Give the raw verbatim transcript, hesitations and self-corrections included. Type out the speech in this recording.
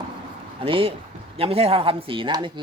อันนี้ยังไม่ใช่ทำทำสีนะนี่คือ